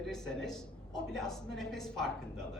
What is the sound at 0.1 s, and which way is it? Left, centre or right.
A woman's voice, centre.